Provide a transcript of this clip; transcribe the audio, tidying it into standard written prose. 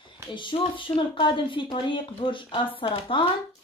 نشوف شنو القادم في طريق برج السرطان.